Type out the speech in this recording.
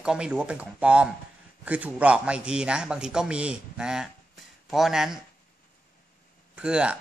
ก็ไม่รู้ว่าเป็นของปลอม คือถูกหลอกมาอีกทีนะ บางทีก็มีนะฮะเพราะนั้น เพื่อ